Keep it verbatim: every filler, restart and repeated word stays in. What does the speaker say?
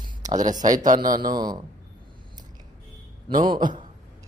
ಆದರೆ ಸೈತಾನನು.